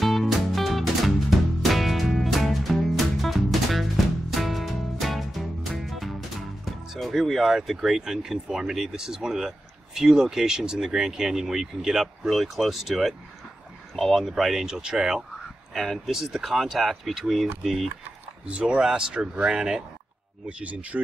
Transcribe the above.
So here we are at the Great Unconformity. This is one of the few locations in the Grand Canyon where you can get up really close to it along the Bright Angel Trail. And this is the contact between the Zoroaster granite, which is intruded.